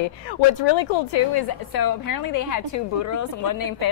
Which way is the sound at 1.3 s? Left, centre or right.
Left.